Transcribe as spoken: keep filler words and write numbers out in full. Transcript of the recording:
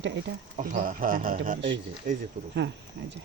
এটা এটা হ্যাঁ হ্যাঁ হ্যাঁ হ্যাঁ এই যে এই যে পুরুষ। হ্যাঁ, এই যে।